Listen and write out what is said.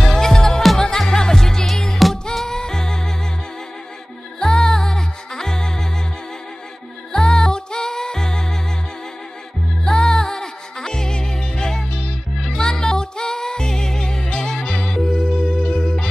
This is a promise I promise you, Jesus. Lord, Lord, Lord, one more time.